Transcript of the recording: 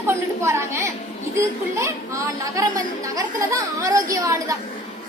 கொண்டுட்டு போறாங்க. இதுக்குள்ளே நகரத்துலதான் ஆரோக்கியம் வாழுதான்.